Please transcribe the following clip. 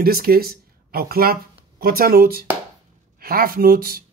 In this case, I'll clap quarter note, half note.